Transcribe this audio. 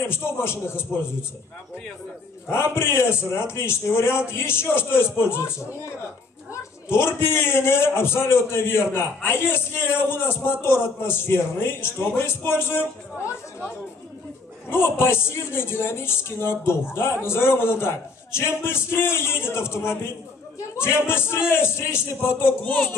Что в машинах используется? Компрессоры, отличный вариант. Еще что используется? Турбины, абсолютно верно. А если у нас мотор атмосферный, что мы используем? Ну, пассивный динамический наддув, да, назовем это так. Чем быстрее едет автомобиль, тем быстрее встречный поток воздуха.